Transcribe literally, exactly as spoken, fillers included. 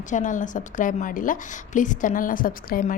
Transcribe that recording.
ಚಾನಲ್ನ ಸಬ್ಸ್ಕ್ರೈಬ್ ಮಾಡಿಲ್ಲ, ಪ್ಲೀಸ್ ಚಾನಲ್ನ ಸಬ್ಸ್ಕ್ರೈಬ್ ಮಾಡಿ.